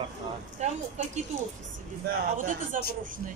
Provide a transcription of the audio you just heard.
Там какие-то офисы видно. а вот Да, да. это заброшенная.